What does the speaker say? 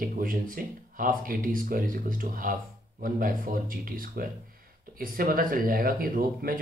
Equation से half a t square is equals to half 1/4 g t square। तो इससे पता चल जाएगा कि रोप में।